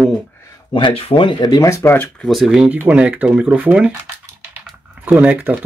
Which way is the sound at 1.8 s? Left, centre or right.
Left.